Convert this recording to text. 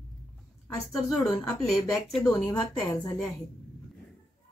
अस्तर जोडून आपले बॅगचे दोन्ही भाग तयार झाले आहेत.